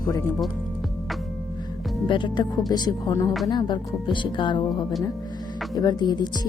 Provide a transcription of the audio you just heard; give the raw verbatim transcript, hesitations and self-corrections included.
করে নেব। ব্যাটারটা খুব বেশি ঘন হবে না, আবার খুব বেশি গাঢ়ও হবে না। এবার দিয়ে দিচ্ছি।